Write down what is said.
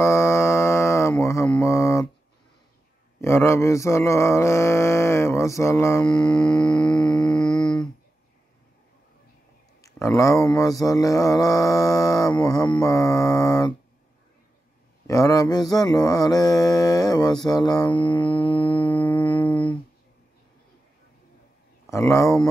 Muhammad. Ya Rabbi salli alaihi wasallam. Allahumma salli ala Muhammad. Ya Rabbi salli alaihi wasallam. Allahumma.